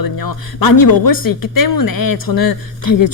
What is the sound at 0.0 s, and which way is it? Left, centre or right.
Speech, left.